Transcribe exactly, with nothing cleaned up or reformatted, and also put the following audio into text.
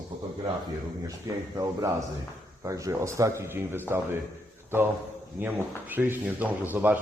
Fotografie, również piękne obrazy. Także ostatni dzień wystawy. Kto nie mógł przyjść, nie zdążył zobaczyć.